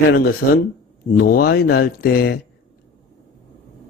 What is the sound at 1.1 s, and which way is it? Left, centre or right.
A man's voice, left.